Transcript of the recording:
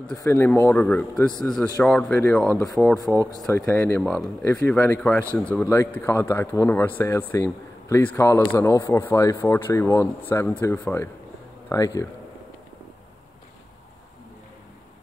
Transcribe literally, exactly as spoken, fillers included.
The Finlay Motor Group. This is a short video on the Ford Focus Titanium model. If you have any questions or would like to contact one of our sales team, please call us on oh four five, four three one, seven two five. Thank you.